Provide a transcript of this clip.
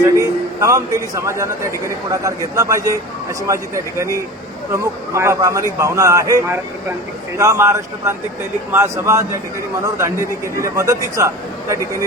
तमाम तेली समाजानं त्या ठिकाणी पुढाकार घेतला पाहिजे, अशी माझी त्या ठिकाणी प्रमुख प्रामाणिक भावना आहे. महाराष्ट्र प्रांतिक त्या महाराष्ट्र प्रांतिक तैलिक महासभा त्या ठिकाणी मनोहर धांडेंनी केलेल्या मदतीचा त्या ठिकाणी.